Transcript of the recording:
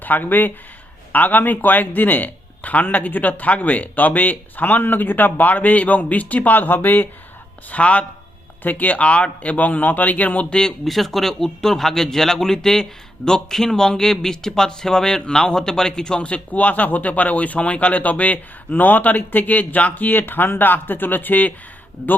থাকবে। আগামী কয়েকদিনে ঠান্ডা কিছুটা থাকবে, তবে সামান্য কিছুটা বাড়বে এবং বৃষ্টিপাত হবে 7 থেকে 8 এবং 9 তারিখের মধ্যে, বিশেষ করে উত্তর ভাগের জেলাগুলিতে। দক্ষিণবঙ্গে বৃষ্টিপাত সেভাবে নাও হতে পারে, কিছু অংশে কুয়াশা হতে পারে ওই সময়কালে। তবে 9 তারিখ থেকে জাঁকিয়ে ঠান্ডা আসতে চলেছে।